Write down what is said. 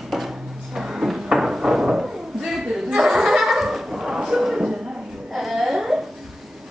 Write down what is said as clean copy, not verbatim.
ずれてるずれてる。そうじゃないよ。